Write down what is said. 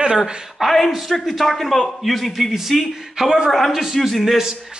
I'm strictly talking about using PVC. However, I'm just using this.